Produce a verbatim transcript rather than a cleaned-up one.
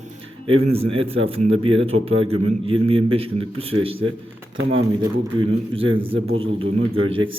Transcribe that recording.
Evinizin etrafında bir yere toprağa gömün. yirmi yirmi beş günlük bir süreçte tamamıyla bu büyünün üzerinizde bozulduğunu göreceksiniz.